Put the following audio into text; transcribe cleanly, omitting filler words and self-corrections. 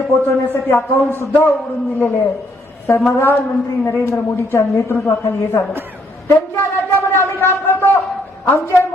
पोहोचवण्यासाठी अकाउंट सुद्धा उघडून दिलेले आहे. तर प्रधानमंत्री नरेंद्र मोदीच्या नेतृत्वाखाली हे झालं. त्यांच्या राज्यामध्ये आम्ही काम करतो. आमचे.